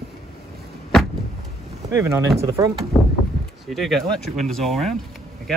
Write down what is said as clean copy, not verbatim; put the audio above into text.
Moving on into the front, so you do get electric windows all around. Again,